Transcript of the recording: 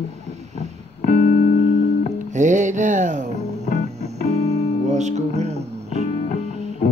Hey now, what's going on?